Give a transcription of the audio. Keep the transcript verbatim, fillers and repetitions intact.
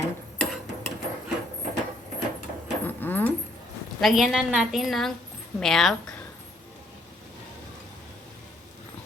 Mm-mm. Lagyan na natin ng milk.